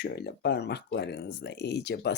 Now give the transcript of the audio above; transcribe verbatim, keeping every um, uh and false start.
Şöyle parmaklarınızla iyice.